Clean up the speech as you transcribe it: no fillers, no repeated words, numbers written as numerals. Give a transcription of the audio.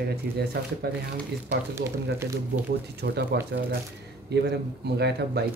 चीज़ है। सबसे पहले हम इस पार्सल को ओपन करते हैं जो बहुत ही छोटा पार्सल है। ये मैंने मंगाया था बाइक।